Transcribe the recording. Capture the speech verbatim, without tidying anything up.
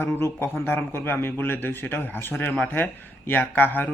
রূপ কখন ধারণ করবে আমি বলে দিই, সেটা ওই হাসরের মাঠে। ইয়া কাহারু।